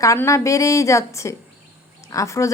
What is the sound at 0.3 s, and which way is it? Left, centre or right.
A woman's voice, left.